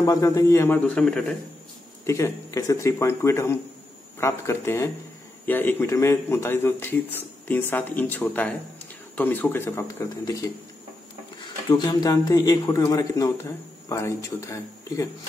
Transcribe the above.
बात करते हैं कि ये हमारा दूसरा मेथड है, ठीक है। कैसे 3.28 हम प्राप्त करते हैं, या 1 मीटर में 39.337 इंच होता है, तो हम इसको कैसे प्राप्त करते हैं। देखिए, क्योंकि हम जानते हैं 1 फुट में हमारा कितना होता है, 12 इंच होता है, ठीक है।